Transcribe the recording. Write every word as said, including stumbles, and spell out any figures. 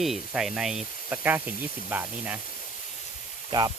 ใส่ในตะกร้าเข่ง ยี่สิบ บาทนี่นะ กับ